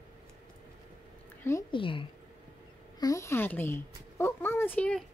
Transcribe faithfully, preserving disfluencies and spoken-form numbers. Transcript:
Hi there. Hi, Hadley. Oh, Mama's here.